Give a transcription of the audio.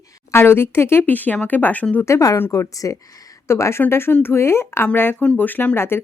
আর ওদিক থেকে পিসি আমাকে বাসন ধুতে বারণ করছে। তো বাসন টাসন ধুয়ে আমরা এখন বসলাম রাতের।